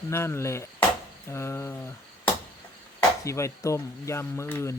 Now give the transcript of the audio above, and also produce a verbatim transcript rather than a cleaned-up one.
นั่นแหละ เออ สิไว้ต้มยำมื้ออื่น.